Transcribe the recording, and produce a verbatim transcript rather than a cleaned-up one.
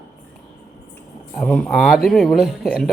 അപ്പം ആദ്യമേ ഇവള് എന്റെ.